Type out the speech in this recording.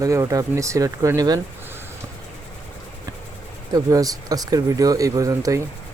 লাগে ওটা আপনি সিলেক্ট করে নেবেন। তো ভিউয়ার্স, আজকের ভিডিও এই পর্যন্তই।